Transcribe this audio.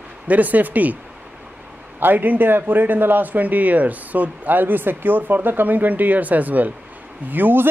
There is safety. I didn't evaporate in the last 20 years, so I'll be secure for the coming 20 years as well. Use.